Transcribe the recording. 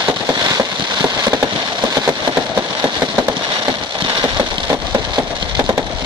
(no speech)